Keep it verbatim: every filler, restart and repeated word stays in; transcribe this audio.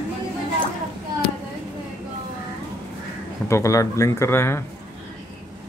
Auto का light blink कर रहे हैं।